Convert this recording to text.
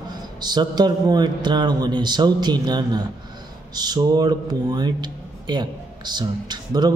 17.93 અને સૌથી નાના 16.61, બરોબર.